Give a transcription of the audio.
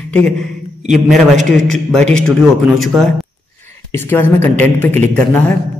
ठीक है, ये मेरा YT studio open हो चुका है। इसके बाद हमें कंटेंट पे क्लिक करना है।